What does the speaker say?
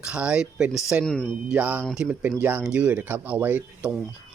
คล้ายเป็นเส้นยางที่มันเป็นยางยืดนะครับ เอาไว้ตรง